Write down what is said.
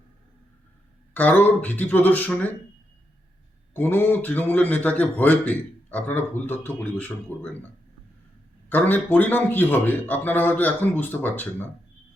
কারোর ভীতি প্রদর্শনে কোনো তৃণমূলের নেতাকে ভয় পেয়ে আপনারা ভুল তথ্য পরিবেশন করবেন না, কারণ এর পরিণাম কি হবে আপনারা হয়তো এখন বুঝতে পারছেন না।